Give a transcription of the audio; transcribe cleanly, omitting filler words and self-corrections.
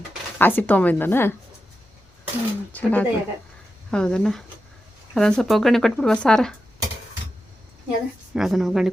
ಆಸಿಫ್ ತೊಗೊಂಬಂದನ. ಚಲೋ ಆತು. ಹೌದನ? ಅದೊಂದು ಸ್ವಲ್ಪ ಒಗ್ಗರಣೆ ಕೊಟ್ಬಿಡುವ ಸಾರ. ಅದನ್ನು ಒಗ್ಗರಣೆ.